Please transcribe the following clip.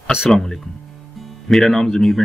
अस्सलाम वालेकुम, मेरा नाम ज़मीर।